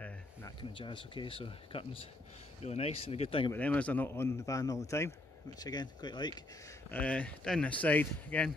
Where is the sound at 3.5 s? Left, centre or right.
Centre.